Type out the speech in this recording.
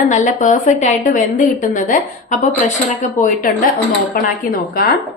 നല്ല പെർഫെക്റ്റ് ആയിട്ട് വെന്ത് കിട്ടുന്നത്. അപ്പോൾ പ്രഷറൊക്കെ പോയിട്ടുണ്ട്. ഒന്ന് ഓപ്പൺ ആക്കി നോക്കാം.